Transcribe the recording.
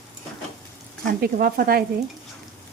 छानपैकी वाफत आहे ते.